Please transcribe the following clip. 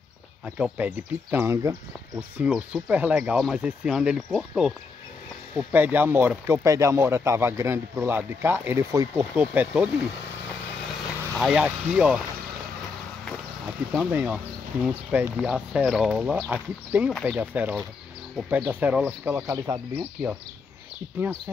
Aqui é o pé de pitanga. O senhor super legal, mas esse ano ele cortou o pé de amora, porque o pé de amora tava grande pro lado de cá, ele foi e cortou o pé todinho. Aí aqui, ó, aqui também, ó, tem uns pés de acerola. Aqui tem o pé de acerola. O pé de acerola fica localizado bem aqui, ó. E tem acerola.